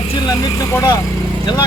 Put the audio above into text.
అర్జీలన్నింటినీ కూడా జిల్లా.